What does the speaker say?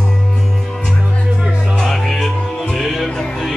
I had put everything.